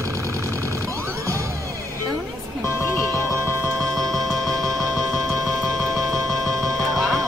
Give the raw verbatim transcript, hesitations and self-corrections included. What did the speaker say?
Bonus complete. Wow.